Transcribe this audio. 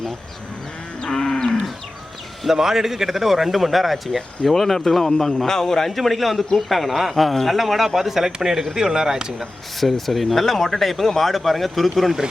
இந்த மாடு எடுக்க கிட்டத்தட்ட ஒரு 2 மணி நேரம் ஆச்சுங்க. எவ்வளோ நேரத்துக்குலாம் வந்தாங்கண்ணா? அவங்க ஒரு 5 மணிக்கெல்லாம் வந்து கூப்பிட்டாங்கன்னா நல்ல மாடா பார்த்து செலக்ட் பண்ணி எடுக்கிறதுக்கு இவ்வளோ நேரம் ஆச்சுங்கண்ணா. சரி சரிண்ணா. நல்ல மொட்டை டைப்புங்க. மாடு பாருங்க, துரு துருன்னு.